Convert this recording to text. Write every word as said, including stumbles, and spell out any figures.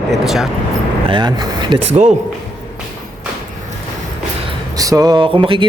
Ito siya. Ayan, let's go! So, kung makikita